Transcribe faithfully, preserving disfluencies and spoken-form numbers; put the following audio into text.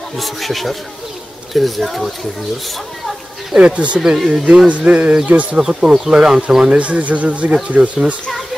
Yusuf Şaşar. Denizli ikamet ediyoruz. Evet Yusuf Bey, Denizli Göztepe Futbol Okulları antrenmanları. Siz de çocuğunuzu getiriyorsunuz.